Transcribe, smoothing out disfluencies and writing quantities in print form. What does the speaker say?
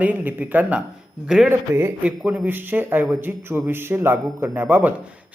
लिपिकांना grade pay 1900 ऐवजी 2400 लागू करण्याबाबत.